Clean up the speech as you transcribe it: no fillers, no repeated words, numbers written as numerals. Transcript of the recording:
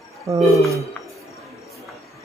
Aw.